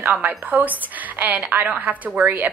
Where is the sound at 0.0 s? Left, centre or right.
Right.